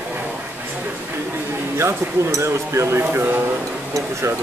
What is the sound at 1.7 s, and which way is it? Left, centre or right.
Speech, right.